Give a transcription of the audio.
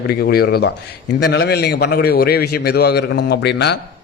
பிடிக்கக்கூடியவர்கள் தான். இந்த நிலைமையில் நீங்கள் பண்ணக்கூடிய ஒரே விஷயம் எதுவாக இருக்கணும் அப்படின்னா,